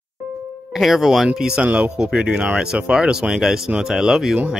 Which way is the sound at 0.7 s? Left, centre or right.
Centre.